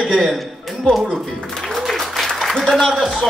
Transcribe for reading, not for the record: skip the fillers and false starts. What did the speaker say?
Again in Bohurupi with another song.